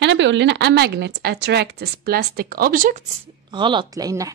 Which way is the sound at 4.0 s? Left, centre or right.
Right.